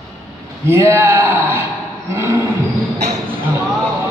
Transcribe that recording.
Yeah.